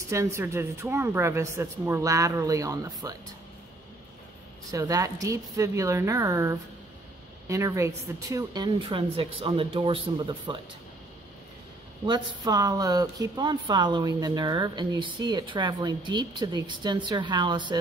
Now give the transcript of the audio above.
Extensor digitorum brevis that's more laterally on the foot. So that deep fibular nerve innervates the two intrinsics on the dorsum of the foot. Let's keep on following the nerve, and you see it traveling deep to the extensor hallucis.